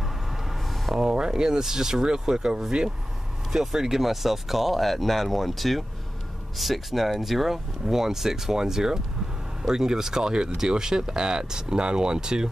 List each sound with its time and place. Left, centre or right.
0.0 s vehicle: centre
1.1 s speech: right